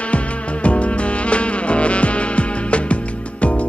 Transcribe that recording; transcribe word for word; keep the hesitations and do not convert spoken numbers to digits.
(no speech)